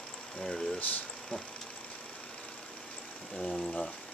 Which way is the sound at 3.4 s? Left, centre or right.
Left.